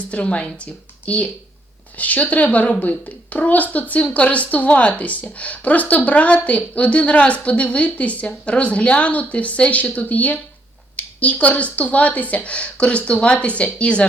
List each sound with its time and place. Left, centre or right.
0.1 s speech: left